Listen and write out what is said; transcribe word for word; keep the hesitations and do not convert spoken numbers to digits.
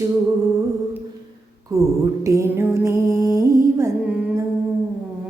കൂട്ടിനു നീ വന്നു.